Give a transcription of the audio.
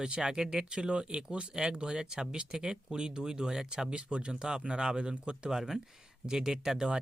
রয়েছে। আগের ডেট ছিল 21/1/2026 থেকে 20/2/2026 পর্যন্ত আপনারা আবেদন করতে পারবেন, যে ডেটটা দেওয়া।